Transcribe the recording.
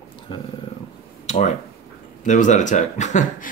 All right, that was that attack.